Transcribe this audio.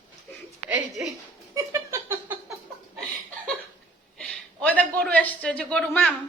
এই যে ওই দেখ গরু এসছে, যে গরু মাম।